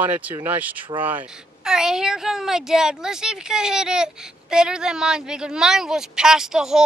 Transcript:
Wanted to. Nice try. All right, here comes my dad. Let's see if he can hit it better than mine, because mine was past the hole.